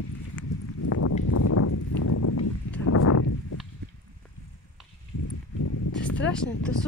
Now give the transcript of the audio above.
Tak. To je strašné, to sú